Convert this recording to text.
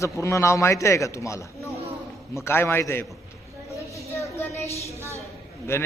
पूर्ण नाव माहिती आहे का तुम्हाला? मग काय माहिती आहे फक्त? गणेश. गणेश.